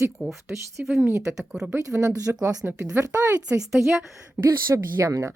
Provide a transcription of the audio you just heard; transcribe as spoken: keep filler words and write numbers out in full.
Цій кофточці, ви вмієте таку робити, вона дуже класно підвертається і стає більш об'ємна.